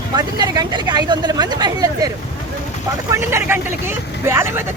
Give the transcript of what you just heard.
10:30 గంటలకి 500 మంది మహిళలు వచ్చారు. 11:30 గంటలకి వేల మీద.